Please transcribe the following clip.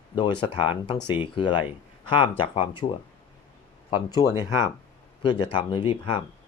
โดยสถานทั้งสี่คืออะไร ห้ามจากความชั่ว ความชั่วนี่ห้าม เพื่อนจะทำในรีบห้าม